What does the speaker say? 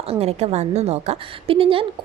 അങ്ങനെയൊക്കെ വന്ന് നോക്കാം. പിന്നെ ഞാൻ